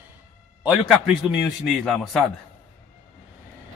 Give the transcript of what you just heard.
Olha o capricho do menino chinês lá, moçada.